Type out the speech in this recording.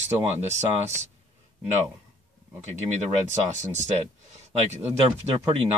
Still want this sauce? No. Okay, give me the red sauce instead. Like, they're pretty